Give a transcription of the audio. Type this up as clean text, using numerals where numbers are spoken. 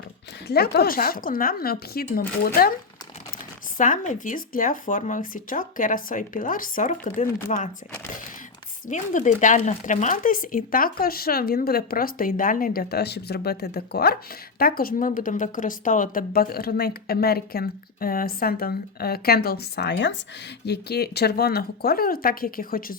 Для початку нам необхідно буде саме віск для формових свічок Kerasoy Pilar 4120. Він буде ідеально триматись, і також він буде просто ідеальний для того, щоб зробити декор. Також ми будемо використовувати барвник American Candle Science, який червоного кольору, так як я хочу.